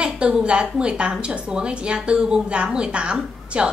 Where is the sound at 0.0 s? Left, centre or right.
Right.